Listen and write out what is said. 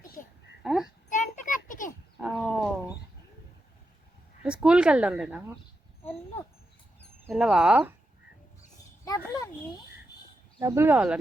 ఆ? టెంట్ కట్టికే. ఓ. నువ్వు స్కూల్కి వెళ్ళడం లేదా? వెళ్ళు. వెళ్ళవా? డబ్బులు. డబ్బులు కావాలా?